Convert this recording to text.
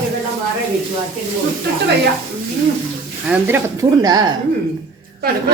ചുട്ടിട്ട് വയ്യ. എന്തിനാ ചൂടുണ്ടാ?